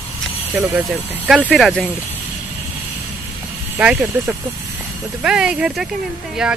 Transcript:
चलो घर चलते हैं, कल फिर आ जाएंगे। बाय कर दो सबको, तो बाय, घर जाके मिलते हैं।